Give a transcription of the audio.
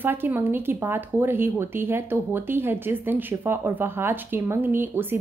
शिफा की मंगनी की बात हो रही होती है तो होती है जिस दिन शिफा और वहाज की मंगनी, उसी